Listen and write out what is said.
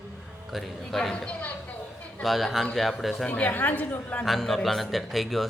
કરી લો, કરી લો. તો આજે સાંજે આપણે છે ને હાંજનો પ્લાન. સાંજનો પ્લાન અત્યારે થઈ ગયો.